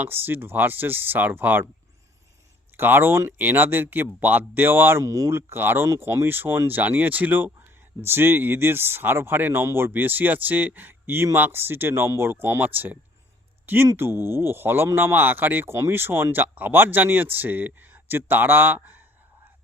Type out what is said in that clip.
Marksheet versus server. কারণ এনাদেরকে বাদ দেওয়ার মূল কারণ কমিশন জানিয়েছিল যে এদের সার্ভারে নম্বর বেশি আছে, ই মার্কশিটে নম্বর কম আছে। কিন্তু হলফনামা আকারে কমিশন যা আবার জানিয়েছে যে তারা